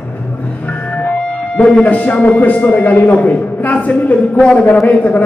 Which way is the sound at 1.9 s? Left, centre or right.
Left.